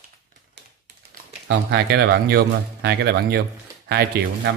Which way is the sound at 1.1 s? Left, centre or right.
Right.